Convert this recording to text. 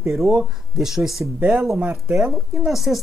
Recuperou, deixou esse belo martelo e na sexta.